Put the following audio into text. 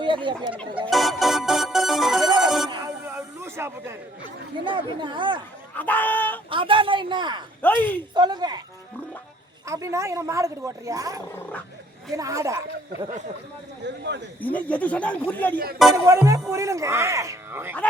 அவர் லூசா போட்டாரு. என்ன அப்படின்னா? அதான். அதான் என்ன? ஏய். சொல்லுங்க. அப்படின்னா என்ன மாடு கட்டு ஓட்டுறியா? என்ன ஆடா? இன்னும் எது சொன்னாலும் புரியலடி. எனக்கு ஒண்ணுமே புரியலங்க. அதான்.